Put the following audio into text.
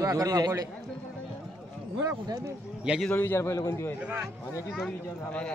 जोडी आहे. याची जोडी विचार पहिले कोणती होईल आणि याची जोडी विचार.